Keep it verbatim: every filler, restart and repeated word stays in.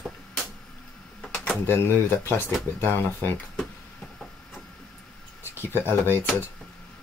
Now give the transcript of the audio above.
And then move that plastic bit down, I think, to keep it elevated.